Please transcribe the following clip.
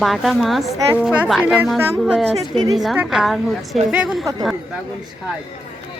বাটা মাছ, তো বাটা মাছগুলো আজকে নিলাম। আর হচ্ছে বেগুন কত? বেগুন 60।